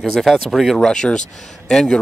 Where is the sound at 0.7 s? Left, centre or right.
Centre.